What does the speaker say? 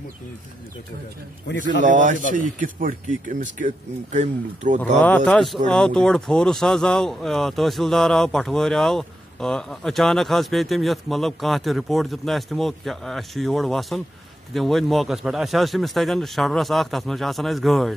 یہِ لاش چھےٚ، یہِ کِتھ پٲٹھۍ، أمِس کٔمۍ ترٛوو دَب؟ راتھ حظ آو تور فورس حظ آو، تحصیلدار آو، پٹھوٲرۍ آو۔ اچانک حظ پیٚیہِ تِم یَتھ، مطلب، کانٛہہ تہِ رِپورٹ دیُت نہٕ اَسہِ تِمو کہِ اَسہِ چھُ یور وَسُن، تہٕ تِم وٲتۍ موقعس پٮ۪ٹھ۔ اَسہِ حظ چھِ أمِس تَتٮ۪ن شَڈرَس اَکھ، تَتھ منٛز چھِ آسان اَسہِ گٲڑۍ۔